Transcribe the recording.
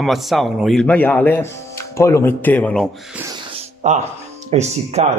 Ammazzavano il maiale, poi lo mettevano a essiccare.